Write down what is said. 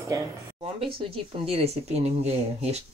ಬಾಂಬೆ ಸೂಜಿ ಪುಂಡಿ ರೆಸಿಪಿ ನಿಮಗೆ ಎಷ್ಟು